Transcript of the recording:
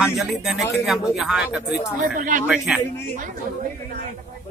श्रद्धांजलि देने के लिए हम लोग यहाँ एकत्रित हुए हैं, बैठे हैं।